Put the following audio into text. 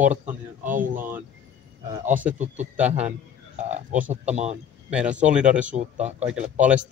Porthanian aulaan asetuttu tähän osoittamaan meidän solidarisuutta kaikille.